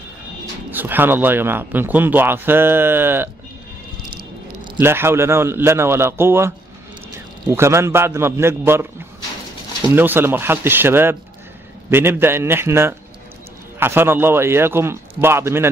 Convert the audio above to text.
سبحان الله يا جماعة، بنكون ضعفاء لا حول لنا ولا قوة. وكمان بعد ما بنكبر وبنوصل لمرحلة الشباب بنبدأ إن إحنا عافانا الله وإياكم بعض من.